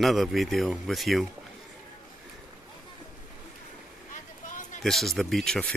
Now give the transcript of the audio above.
Another video with you. This is the beach of